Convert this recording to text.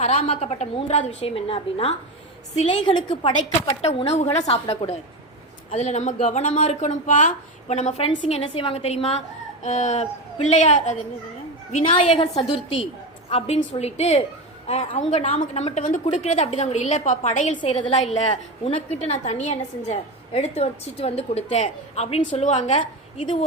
ஹராமாக்கப்பட்ட மூன்றாவது விஷயம் என்ன அப்படின்னா, சிலைகளுக்கு படைக்கப்பட்ட உணவுகளை சாப்பிடக்கூடாது. அதில் நம்ம கவனமாக இருக்கணும்ப்பா. இப்போ நம்ம ஃப்ரெண்ட்ஸுங்க என்ன செய்வாங்க தெரியுமா? பிள்ளையார், அது என்ன, விநாயகர் சதுர்த்தி அப்படின்னு சொல்லிட்டு அவங்க நம்மகிட்ட வந்து கொடுக்கறது அப்படிதான். இல்லைப்பா, படையல் செய்கிறதுலாம் இல்லை, உனக்கிட்ட நான் தனியாக என்ன செஞ்சேன், எடுத்து வச்சுட்டு வந்து கொடுத்தேன் அப்படின்னு சொல்லுவாங்க. இது.